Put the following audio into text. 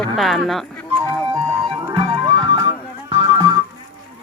ตามเนาะ